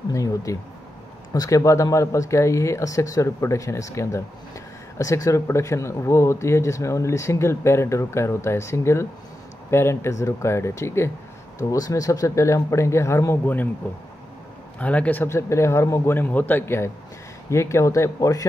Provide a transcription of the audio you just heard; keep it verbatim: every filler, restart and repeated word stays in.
नहीं होती। उसके बाद हमारे पास क्या है, ये असेक्सुअल रिप्रोडक्शन। इसके अंदर असेक्सुअल रिप्रोडक्शन वो होती है जिसमें only single parent require होता है, single parent is required है, ठीक है। तो उसमें सबसे पहले हम पढ़ेंगे हार्मोगोनियम को। हालांकि सबसे पहले हार्मोगोनियम होता क्या है, ये क्या होता है, पोर्शन।